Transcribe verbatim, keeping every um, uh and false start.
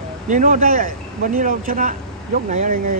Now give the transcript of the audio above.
นีโน่ได้วันนี้เราชนะยกไหนอะไรไง?